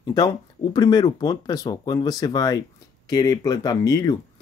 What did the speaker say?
Então, o primeiro ponto, pessoal, quando você vai querer plantar milho,